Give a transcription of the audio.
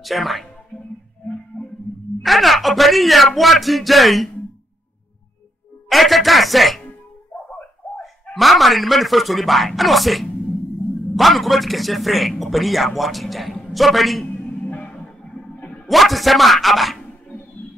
Chairman. Ɛna ɔpanin yɛ Boateng Gyan ɛkeka sɛ Mahama ne manifesto ni bae, ɛna ɔse Kwame Nkrumah ti kɛseɛ frɛ ɔpanin yɛ Boateng Gyan sɛ ɔpanin wɔte sɛm a aba.